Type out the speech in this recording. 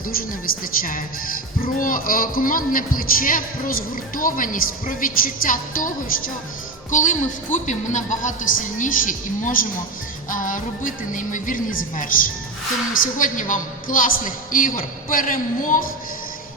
Дуже не вистачає. Про командне плече, про згуртованість, про відчуття того, що коли ми вкупі, ми набагато сильніші і можемо робити неймовірні звершення. Тому сьогодні вам класних ігор, перемог.